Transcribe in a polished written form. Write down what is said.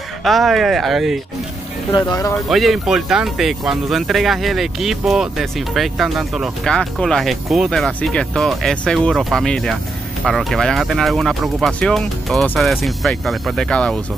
Ay, ay, ay. Oye, importante, cuando tú entregas el equipo, desinfectan tanto los cascos, las scooters, así que esto es seguro, familia. Para los que vayan a tener alguna preocupación, todo se desinfecta después de cada uso.